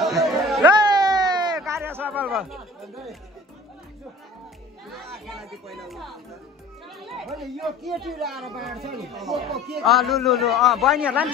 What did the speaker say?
ल कार्य सफल भयो। यो केटीले आएर बाँड्छ नि। लु लु लु, बहिनीहरूलाई।